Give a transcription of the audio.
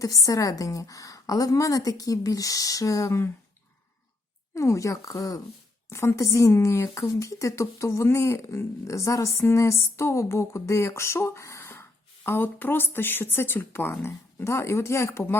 Всередині. Але в мене такі більш, ну, як фантазійні квіти, тобто вони зараз не з того боку, де якщо, а от просто, що це тюльпани. Да? І от я їх побачила.